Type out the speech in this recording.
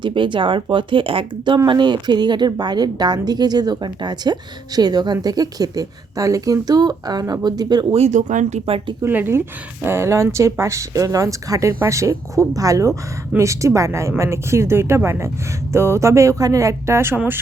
নবদ্বীপে যাওয়ার পথে একদম মানে ফেরিঘাটের বাইরের ডান দিকে যে দোকানটা আছে সেই দোকান থেকে খেতে। তাহলে কিন্তু নবদ্বীপের ওই দোকানটি পার্টিকুলারলি লঞ্চের পাশ, লঞ্চ ঘাটের পাশে খুব ভালো মিষ্টি বানায়, মানে ক্ষীর দইটা বানায়। তো তবে ওখানের একটা সমস্যা।